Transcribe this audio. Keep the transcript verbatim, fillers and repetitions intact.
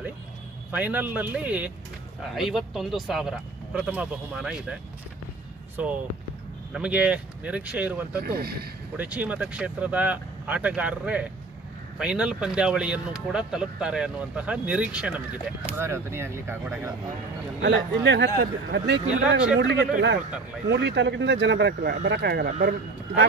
ಫೈನಲ್ನಲ್ಲಿ ಐವತ್ತೊಂದು ಸಾವಿರ ಪ್ರಥಮ ಬಹುಮಾನ ಇದೆ. ಸೊ ನಮಗೆ ನಿರೀಕ್ಷೆ ಇರುವಂಥದ್ದು ಕುಡಚಿ ಮತಕ್ಷೇತ್ರದ ಆಟಗಾರರೇ ಫೈನಲ್ ಪಂದ್ಯಾವಳಿಯನ್ನು ಕೂಡ ತಲುಪ್ತಾರೆ ಅನ್ನುವಂತಹ ನಿರೀಕ್ಷೆ ನಮಗಿದೆ. ಅಲ್ಲ, ಇಲ್ಲೇ ಹತ್ತು ಹದಿನೈದು ಕಿಲೋಮೀಟರ್ ಮೂಡ್ಲಿಗೆ ಇತ್ತಲ್ಲ, ಮೂಡಲಗಿ ತಾಲೂಕಿಂದ ಜನ ಬರಕಿಲ್ಲ, ಬರಕ್ಕಾಗಲ್ಲ. ಬರ್.